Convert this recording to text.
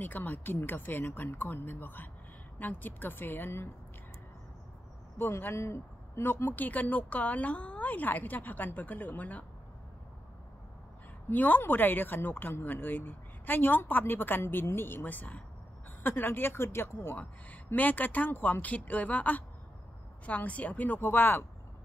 นี่ก็มากินกาแฟนำกันก่อนแม่นบ่คะ นั่งจิบกาแฟ เบิ่งอันนกเมื่อกี้ก็นกก็หลายหลาย เขาเจ้าพากันไปก็เลอะมาแล้ว ย้องบ่ได้เด้อค่ะ นกทางเฮือนเอ้ยนี่ ถ้าย้องปั๊บนี่พากันบินหนีหมดซะ ลางเทื่อคิดอยากหัว แม้กระทั่งความคิดเอ้ยว่า อ่ะ ฟังเสียงพี่นก เพราะว่า